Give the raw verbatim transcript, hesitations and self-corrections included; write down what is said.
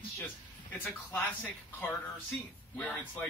It's just, it's a classic Carter scene where it's like.